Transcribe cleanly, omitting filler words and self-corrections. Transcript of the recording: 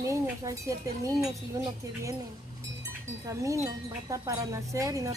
Niños, hay 7 niños y uno que viene en camino, va a estar para nacer y no.